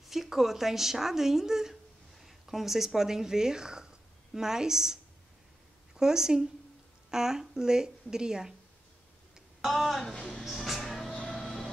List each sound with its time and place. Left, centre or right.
0.1 s a woman's voice: centre
5.9 s a woman's voice: centre
9.6 s a sound: centre
10.2 s music: centre